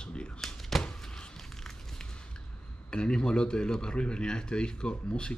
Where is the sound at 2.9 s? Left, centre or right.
Left.